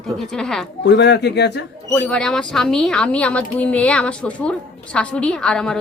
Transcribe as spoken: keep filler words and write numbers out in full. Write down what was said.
গেছে, হ্যাঁ। পরিবারে আর কে কে আছে? পরিবারে আমার স্বামী, আমি, আমার দুই মেয়ে, আমার শ্বশুর শাশুড়ি আর আমার।